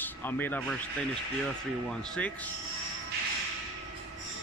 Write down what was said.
Are made of stainless steel 316.